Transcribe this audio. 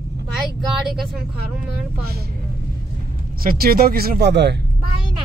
भाई गाड़ी कसम खा रहा हूँ, मैंने पादा। सच्ची बताओ किसने पादा है? भाई ने।